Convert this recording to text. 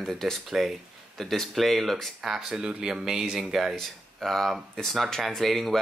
The display looks absolutely amazing, guys. It's not translating well.